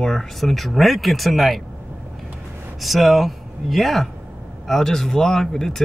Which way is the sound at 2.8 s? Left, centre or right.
Centre.